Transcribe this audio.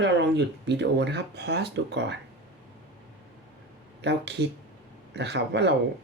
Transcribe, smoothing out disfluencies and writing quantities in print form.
เราลองหยุดวิดีโอนะครับ pause ดูก่อน เราคิดนะครับว่าเรา